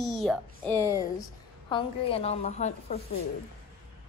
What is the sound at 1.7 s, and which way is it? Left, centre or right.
A woman's voice, centre.